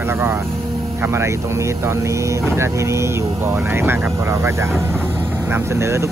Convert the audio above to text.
แล้วก็ ทำอะไรตรงนี้ตอนนี้วินาทีนี้อยู่บ่อไหนบ้างครับเราก็จะ นำเสนอทุก